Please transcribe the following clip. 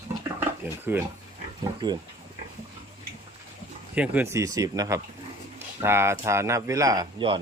เที่ยงคืน เที่ยงคืน เที่ยงคืน 40 นะครับ ถ้านับเวลาย้อน